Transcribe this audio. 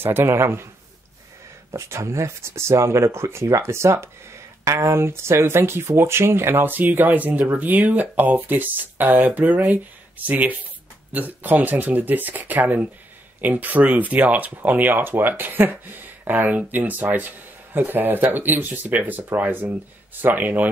So I don't know how much time left, so I'm going to quickly wrap this up. So thank you for watching, and I'll see you guys in the review of this Blu-ray. See if the content on the disc can improve the art on the artwork and inside. Okay, it was just a bit of a surprise and slightly annoying.